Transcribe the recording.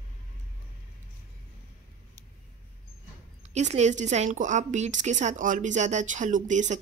इस less design को आप बीड्स के साथ और भी ज़्यादा अच्छा लुक दे सकते।